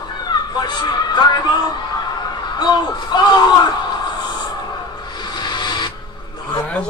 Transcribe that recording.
What shoot? Dirty bomb! No! Oh! Not.